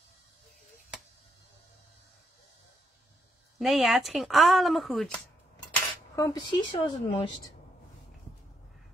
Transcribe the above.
Nee ja, het ging allemaal goed. Gewoon precies zoals het moest.